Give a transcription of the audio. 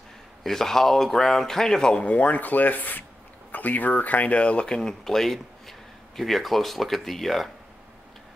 It is a hollow ground, kind of a Wharncliffe cleaver kind of looking blade. Give you a close look at the